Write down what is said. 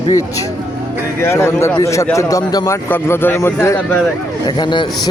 Beach, Sugandha beach সবচেয়ে জমজমাট কক্সবাজারের মধ্যে। এখানে।